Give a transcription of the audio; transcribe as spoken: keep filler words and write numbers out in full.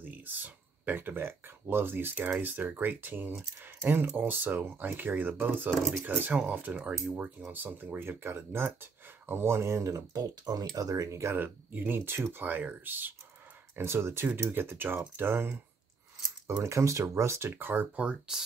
These back to back. Love these guys. They're a great team. And also, I carry the both of them because how often are you working on something where you've got a nut on one end and a bolt on the other, and you gotta, you need two pliers. And so the two do get the job done. But when it comes to rusted car parts,